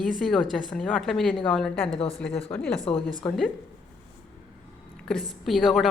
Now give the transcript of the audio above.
ఈజీగా వచ్చేస్తున్నాయో. అట్లా మీరు ఎన్ని కావాలంటే అన్ని దోశలు చేసుకొని ఇలా సర్వ్ చేసుకోండి. క్రిస్పీగా కూడా.